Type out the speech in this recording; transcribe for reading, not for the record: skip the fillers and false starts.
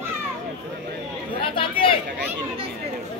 काय.